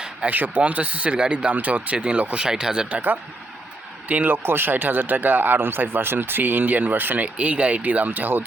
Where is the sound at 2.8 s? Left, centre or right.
Right.